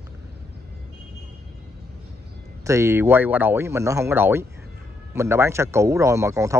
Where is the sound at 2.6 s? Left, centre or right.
Centre.